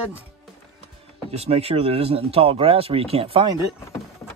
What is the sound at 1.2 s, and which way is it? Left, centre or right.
Speech, centre.